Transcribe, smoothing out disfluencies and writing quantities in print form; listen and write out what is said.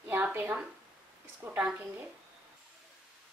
यहाँ पे हम इसको टाँकेंगे।